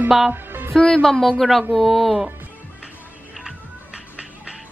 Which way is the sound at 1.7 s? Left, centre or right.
Centre.